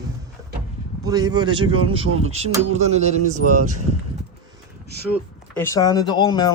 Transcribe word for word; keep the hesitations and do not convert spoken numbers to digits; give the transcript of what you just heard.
Burayı böylece görmüş olduk. Şimdi burada nelerimiz var? Şu eşhanede olmayan